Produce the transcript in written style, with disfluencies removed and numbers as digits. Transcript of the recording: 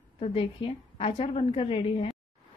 तो देखिए अचार बनकर रेडी है।